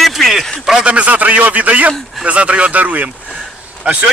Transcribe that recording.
Правда, ми завтра його віддаємо, ми завтра його даруємо. А сьогодні.